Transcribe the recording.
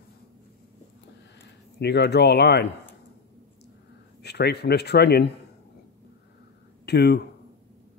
And you're going to draw a line straight from this trunnion to